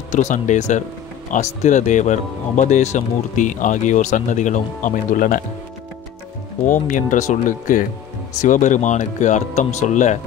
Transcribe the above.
சத்ருசண்டேசர், அஸ்திரதேவர், உபதேசமூர்த்தி ஆகியோர் சன்னதிகளும் அமைந்துள்ளன. ஓம் என்ற சொல்லுக்கு சிவபெருமானுக்கு அர்த்தம் சொல்ல.